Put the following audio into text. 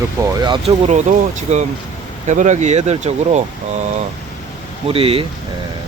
그렇고 앞쪽으로도 지금 해바라기 얘들 쪽으로 물이.